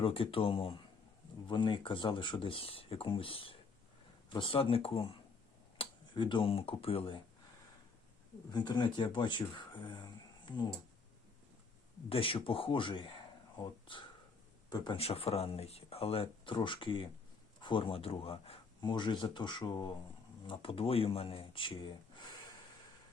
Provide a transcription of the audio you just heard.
Роки тому. Вони казали, що десь якомусь розсаднику відомому купили. В інтернеті я бачив, ну, дещо похожий, от пепен шафранний, але трошки форма друга. Може, за те, що на подвої в мене, чи.